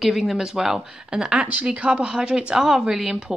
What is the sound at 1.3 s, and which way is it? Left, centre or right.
A woman's voice, right.